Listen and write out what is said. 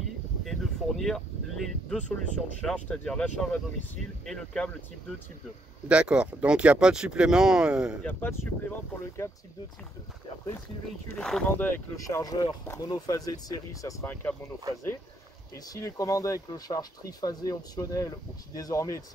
Et de fournir les deux solutions de charge, c'est-à-dire la charge à domicile et le câble type 2, type 2. D'accord, donc il n'y a pas de supplément. Il n'y a pas de supplément pour le câble type 2, type 2. Et après, si le véhicule est commandé avec le chargeur monophasé de série, ça sera un câble monophasé. Et s'il est commandé avec le charge triphasé optionnel ou qui désormais est de